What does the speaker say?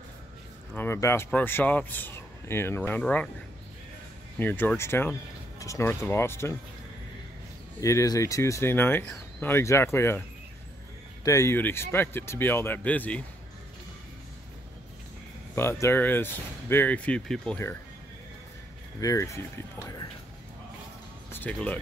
I'm at Bass Pro Shops in Round Rock, near Georgetown, just north of Austin. It is a Tuesday night. Not exactly a day you would expect it to be all that busy, but there is very few people here. Very few people here. Let's take a look.